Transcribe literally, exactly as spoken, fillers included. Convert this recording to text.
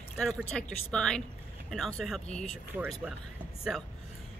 That'll protect your spine and also help you use your core as well. So.